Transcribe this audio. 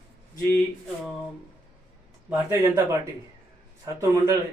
जी Bharatiya Janata party Satpur मंडळ.